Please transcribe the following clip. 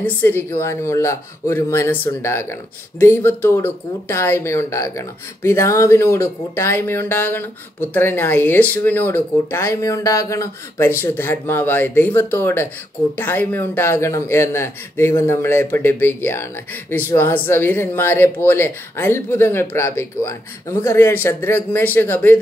അനുസരിക്കുവാനുമുള്ള ഒരു മനസ്സുണ്ടാകണം. ദൈവത്തോട് കൂട്ടായ്മയുണ്ടാകണം, പിതാവിനോട് കൂട്ടായ്മയുണ്ടാകണം, പുത്രനായ യേശുവിനോട് കൂട്ടായ്മയുണ്ടാകണം, പരിശുദ്ധാത്മാവായ ദൈവത്തോട് കൂട്ടായ്മയുണ്ടാകണം എന്ന് ദൈവം നമ്മളെ പഠിപ്പിക്കുകയാണ്. വിശ്വാസവീരന്മാരെ പോലെ അത്ഭുതങ്ങൾ പ്രാപിക്കുവാൻ നമുക്കറിയാം, ശദ്രക്, മേശക്,